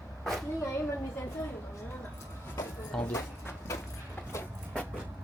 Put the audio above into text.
นี่ไงมันมีเซ็นเซอร์อยู่ตรงนั้นน่ะ ลองดู